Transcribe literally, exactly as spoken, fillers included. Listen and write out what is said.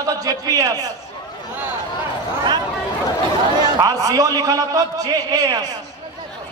तो जेपीएस और सीओ लिखल तो जेएएस।